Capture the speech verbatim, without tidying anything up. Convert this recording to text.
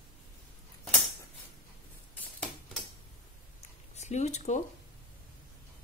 Sleeves को।